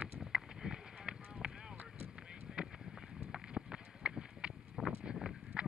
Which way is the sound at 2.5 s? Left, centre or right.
Centre.